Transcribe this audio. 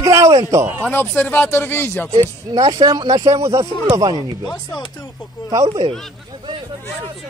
Grałem to! Pan obserwator widział. Naszemu zasymulowanie niby. Faul był.